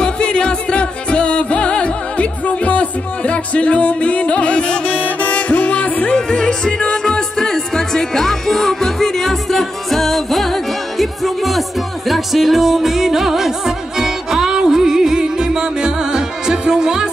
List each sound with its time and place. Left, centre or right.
0.0 s music: left
6.1 s music: centre